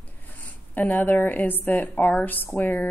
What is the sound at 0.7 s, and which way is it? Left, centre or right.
Speech, left.